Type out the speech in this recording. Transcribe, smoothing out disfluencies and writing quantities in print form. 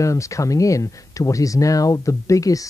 Germs coming in to what is now the biggest.